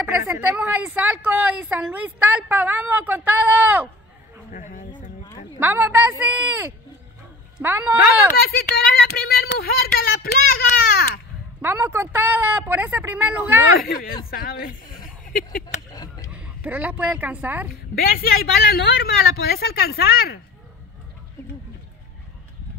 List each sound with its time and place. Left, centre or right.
0.0 s a woman's voice: centre
4.5 s a sound: left
5.6 s a woman's voice: centre
8.0 s speech: left
11.6 s a woman's voice: centre
13.8 s speech: left
15.9 s a sound: centre
16.3 s speech: centre
17.9 s speech: left